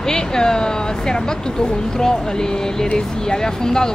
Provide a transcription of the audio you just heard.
E si era battuto contro l'eresia, aveva fondato